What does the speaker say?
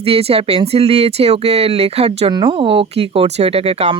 দিয়েছে আর পেন্সিল দিয়েছে ওকে লেখার জন্য। ও কি করছে, ওইটাকে।